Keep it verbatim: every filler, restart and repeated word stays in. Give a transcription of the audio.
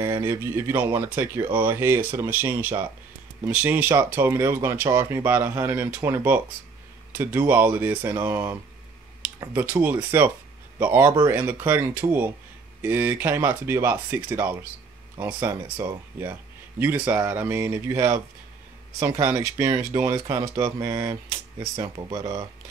And if you if you don't want to take your uh, heads to the machine shop, the machine shop told me they was gonna charge me about a hundred and twenty bucks to do all of this, and um, the tool itself, the arbor and the cutting tool, it came out to be about sixty dollars on Summit. So yeah, you decide. I mean, if you have some kind of experience doing this kind of stuff, man, it's simple. But uh,